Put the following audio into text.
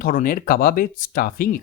ধরনের কাবাবের স্টাফিং।